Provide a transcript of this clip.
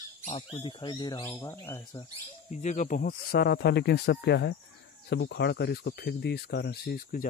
आपको दिखाई दे रहा होगा ऐसा। इस जगह बहुत सारा था, लेकिन सब क्या है, सब उखाड़ कर इसको फेंक दी, इस कारण से इसको।